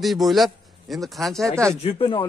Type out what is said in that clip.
Bo'ylab endi qancha aytasiz? Jupini.